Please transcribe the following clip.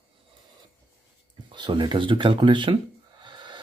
So let us do calculation.